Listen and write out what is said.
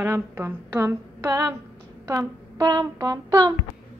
Bum bum bum bum bum bum bum.